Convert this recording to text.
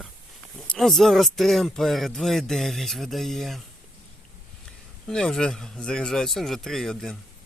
А зараз 3 ампери, 2,9 видає. Ну, я вже заряджаюся, вже 3,1.